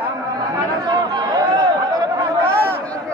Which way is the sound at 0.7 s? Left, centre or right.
Right.